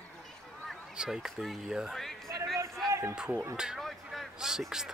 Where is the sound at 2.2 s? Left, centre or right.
Right.